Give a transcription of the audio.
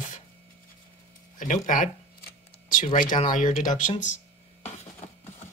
A notepad to write down all your deductions.